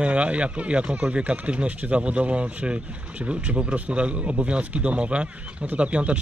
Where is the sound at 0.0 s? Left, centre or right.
Right.